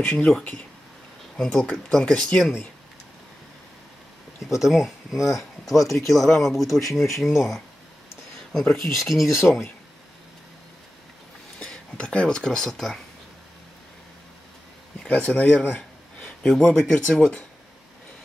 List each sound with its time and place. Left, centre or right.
0.0 s speech: centre
1.3 s speech: centre
4.4 s speech: centre
8.7 s speech: centre
11.6 s speech: centre
15.0 s speech: left
16.2 s a sound: centre
16.8 s speech: centre